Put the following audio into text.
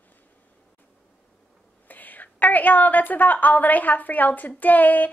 Alright y'all, that's about all that I have for y'all today.